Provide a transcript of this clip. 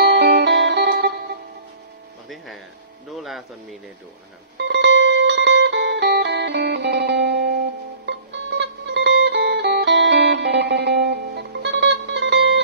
บักตี้ห้า โด ลา ซอล มี เร โดนะครับ